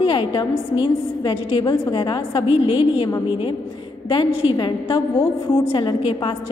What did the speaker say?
Items means vegetables वगैरह सभी ले लिए मम्मी ने। Then she went, तब वो फ्रूट सेलर के पास।